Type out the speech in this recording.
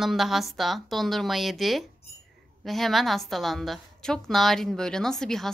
Hanım da hasta. Dondurma yedi ve hemen hastalandı. Çok narin böyle. Nasıl bir